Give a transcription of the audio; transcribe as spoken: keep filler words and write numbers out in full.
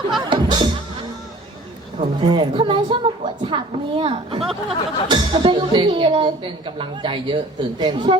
ของแท้ ทำไมชอบมาปวดฉากนี้อ่ะมันเป็น ตื่นเต้น ทุกทีเลย ตื่นเต้นกำลังใจเยอะ ตื่นเต้น ใช่